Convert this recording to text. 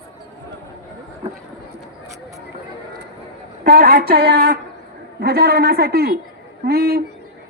तर आजच्या या ध्वजारोहणासाठी मी.